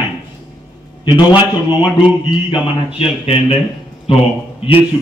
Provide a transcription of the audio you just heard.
Kendo wachonwa wadong' gi higa mana achiel kende to Yesu.